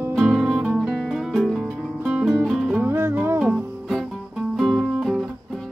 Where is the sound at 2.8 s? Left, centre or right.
Right.